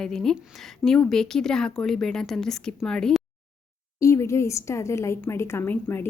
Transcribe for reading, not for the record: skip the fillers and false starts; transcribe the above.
ಇದ್ದೀನಿ. ನೀವು ಬೇಕಿದ್ದರೆ ಹಾಕ್ಕೊಳ್ಳಿ, ಬೇಡ ಅಂತಂದರೆ ಸ್ಕಿಪ್ ಮಾಡಿ. ಈ ವಿಡಿಯೋ ಇಷ್ಟ ಆದರೆ ಲೈಕ್ ಮಾಡಿ, ಕಮೆಂಟ್ ಮಾಡಿ.